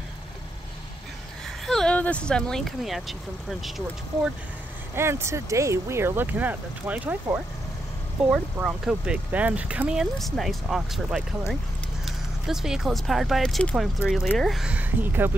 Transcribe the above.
Hello, this is Emily coming at you from Prince George Ford, and today we are looking at the 2024 Ford Bronco Big Bend coming in this nice Oxford white coloring. This vehicle is powered by a 2.3 liter EcoBoost.